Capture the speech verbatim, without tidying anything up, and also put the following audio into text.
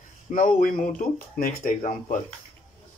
Now we move to next example.